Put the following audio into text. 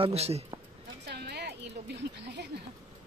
Agos eh. Tapos mamaya, ilog lang pala yan ah.